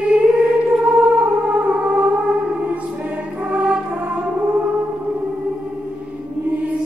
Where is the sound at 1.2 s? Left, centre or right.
Right.